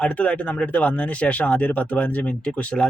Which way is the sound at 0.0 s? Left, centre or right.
Left.